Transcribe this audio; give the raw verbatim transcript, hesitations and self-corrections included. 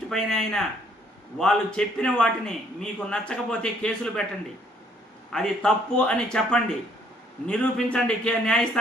పైన అయినా వాళ్ళు చెప్పిన వాటిని మీకు నచ్చకపోతే కేసులు పెట్టండి, అది తప్పు అని చెప్పండి, నిరూపించండి. న్యాయస్థానం.